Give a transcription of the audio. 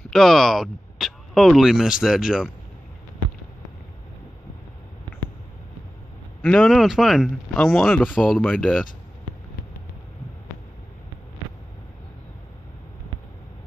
Oh, totally missed that jump. No, no, it's fine. I wanted to fall to my death.